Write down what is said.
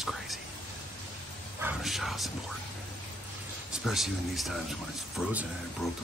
Crazy. Having a shuttle is important. Especially in these times when it's frozen and it broke the